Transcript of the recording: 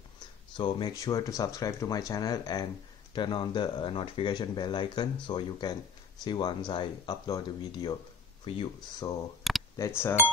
So make sure to subscribe to my channel and turn on the notification bell icon so you can see once I upload the video for you. So let's